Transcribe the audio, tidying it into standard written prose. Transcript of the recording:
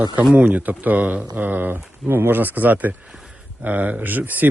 Комуні, тобто, ну, можна сказати, всі.